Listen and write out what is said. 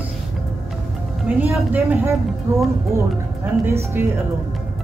Many of them have grown old and they stay alone.